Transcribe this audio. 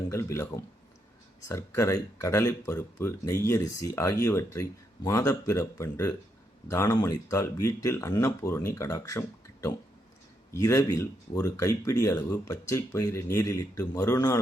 விலகும். சர்க்கரை, கடலைப்பருப்பு, நெய்யரிசி ஆகியவற்றை மாதப்பிறப்பன்று தானமளித்தால் வீட்டில் அன்னபூரணி கடாட்சம் கிட்டும். இரவில் ஒரு கைப்பிடி அளவு பச்சை பயிரை நீரிலிட்டு மறுநாள்.